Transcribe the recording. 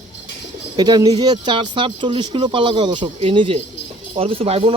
এটা নিজে 4 7 40 কিলো পাল্লা করা দর্শক, এই নিজে। আর কিছু ভাই বোন।